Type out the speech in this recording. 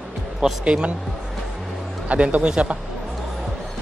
Porsche Cayman. Ada yang tahu punya siapa?